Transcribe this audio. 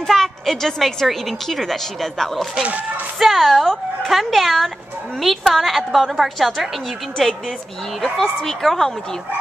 In fact, it just makes her even cuter that she does that little thing. So, come down, meet Fawna at the Baldwin Park Shelter, and you can take this beautiful sweet girl home with you.